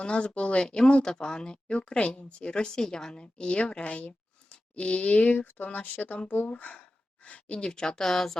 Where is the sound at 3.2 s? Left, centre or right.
Left.